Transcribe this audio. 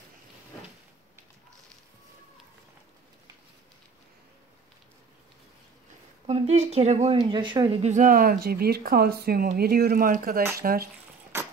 Bunu bir kere boyunca şöyle güzelce bir kalsiyumu veriyorum arkadaşlar.